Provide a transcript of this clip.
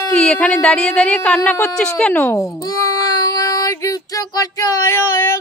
কি এখানে দাঁড়িয়ে দাঁড়িয়ে কান্না করছিস কেন?